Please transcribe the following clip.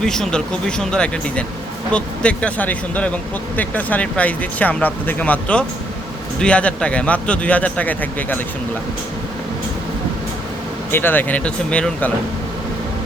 খুবই সুন্দর, খুবই সুন্দর একটা ডিজাইন। প্রত্যেকটা শাড়ি সুন্দর এবং প্রত্যেকটা শাড়ির প্রাইস দিচ্ছি আমরা আপনাদেরকে মাত্র 2000 টাকায়, মাত্র 2000 টাকায় থাকবে এই কালেকশনগুলো। এটা দেখেন, এটা হচ্ছে মেরুন কালার।